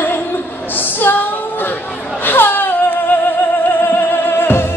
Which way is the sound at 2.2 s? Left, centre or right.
Left.